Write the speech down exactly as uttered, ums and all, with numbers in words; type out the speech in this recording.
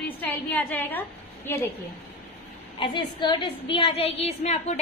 Style भी आ जाएगा। ये देखिए ऐसे स्कर्ट भी आ जाएगी इसमें आपको।